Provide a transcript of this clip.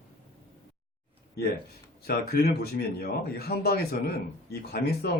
예, 자, 그림을 보시면요. 이 한방에서는 이 과민성